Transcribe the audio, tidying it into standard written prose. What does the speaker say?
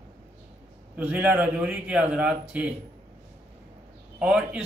तो ज़िला राजौरी के हज़रात थे और इस।